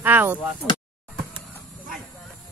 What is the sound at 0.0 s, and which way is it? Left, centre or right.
Speech, right.